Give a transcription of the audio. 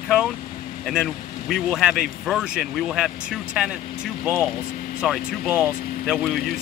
Cone, and then we will have a version, we will have two balls that we will use.